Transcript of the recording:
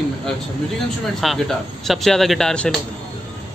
अच्छा, music instruments, हाँ, guitar. सबसे ज़्यादा गिटार सेल होता है।